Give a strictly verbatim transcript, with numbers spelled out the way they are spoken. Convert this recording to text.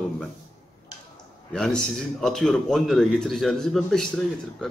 Ben. Yani sizin atıyorum on liraya getireceğinizi ben beş liraya getirip.